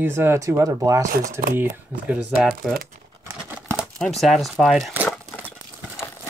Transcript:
These two other blasters to be as good as that, but I'm satisfied.